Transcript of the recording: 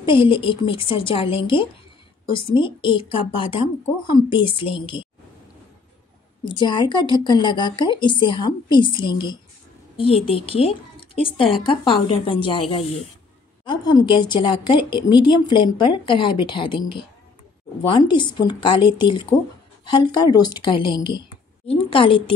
पहले एक mixer jar लेंगे, उसमें 1 कप बादाम को हम पीस लेंगे। जार का ढक्कन लगाकर इसे हम पीस लेंगे। ये देखिए, इस तरह का पाउडर बन जाएगा ये। अब हम गैस जलाकर मीडियम फ्लेम पर कढ़ाई बिठा देंगे। 1 टीस्पून काले तिल को हल्का रोस्ट कर लेंगे। इन काले तिल।